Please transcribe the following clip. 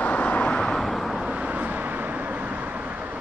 (no speech)